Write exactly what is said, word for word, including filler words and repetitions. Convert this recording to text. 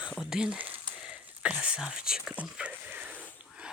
Один красавчик. Оп.